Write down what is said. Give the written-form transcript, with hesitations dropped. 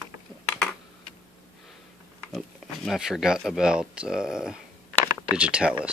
Oh, and I forgot about Digitalis.